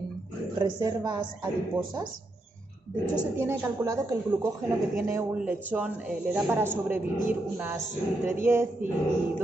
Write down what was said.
reservas adiposas. De hecho, se tiene calculado que el glucógeno que tiene un lechón le da para sobrevivir unas entre 10 y